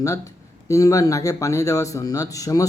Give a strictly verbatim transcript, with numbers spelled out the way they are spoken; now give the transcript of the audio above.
তিনবার নাকে পানি দেওয়া সুন্নত। সমস্ত।